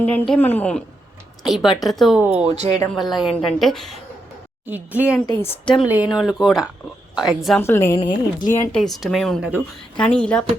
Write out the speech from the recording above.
ఏంటంటే మనము ఈ బటర్తో చేయడం వల్ల ఏంటంటే ఇడ్లీ అంటే ఇష్టం లేని వాళ్ళు కూడా, ఎగ్జాంపుల్ నేనే, ఇడ్లీ అంటే ఇష్టమే ఉండదు, కానీ ఇలా.